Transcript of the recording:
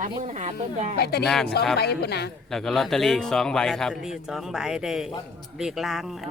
35,000ตัวจ้า ไปตะ นั่นครับ สองใบพุ่นนะ แล้วก็ลอตเตอรี่อีกสองใบครับ ลอตเตอรี่สองใบได้เลขล่าง